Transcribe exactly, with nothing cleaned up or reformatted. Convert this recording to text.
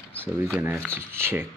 So we're gonna have to check.